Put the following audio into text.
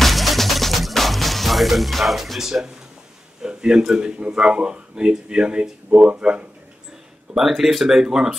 Nou, ik ben David Driessen, 24 november 1994 geboren in Venlo. Op welke leeftijd ben je begonnen met